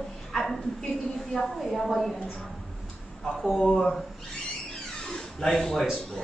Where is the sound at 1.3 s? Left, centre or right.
Centre.